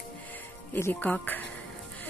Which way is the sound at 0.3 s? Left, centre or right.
Centre.